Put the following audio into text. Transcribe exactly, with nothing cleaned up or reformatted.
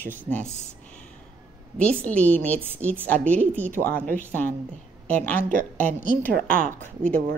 Consciousness. This limits its ability to understand and under and interact with the world.